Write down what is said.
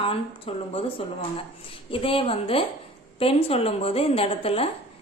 ஆண் சொல்லும்போது சொல்லுவாங்க. இதே வந்து பெண் சொல்லும்போது இந்த இடத்துல.